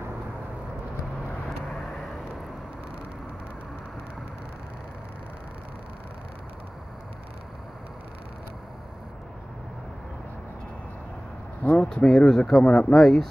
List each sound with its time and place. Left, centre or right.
1.7 s vehicle: centre
11.6 s a sound: left
11.9 s speech: centre